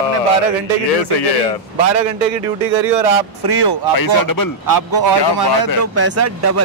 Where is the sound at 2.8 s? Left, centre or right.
Right.